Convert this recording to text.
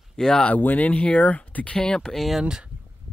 Yeah, I went in here to camp and